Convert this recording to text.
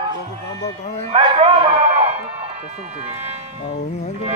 मैं इतना बताता हूँ।